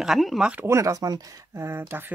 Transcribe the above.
Rand macht, ohne dass man dafür